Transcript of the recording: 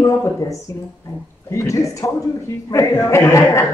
Grew up with this, you know. He just told you he's made up.